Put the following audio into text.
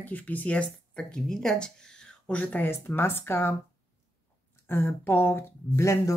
Taki wpis jest, taki widać. Użyta jest maska po blendowaniu.